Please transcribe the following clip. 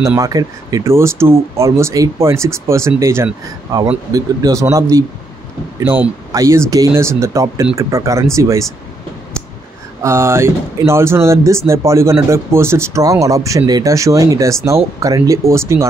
In the market, it rose to almost 8.6% and it was one of the highest gainers in the top 10 cryptocurrency wise. And also know that this Polygon network posted strong adoption data showing it has now currently hosting.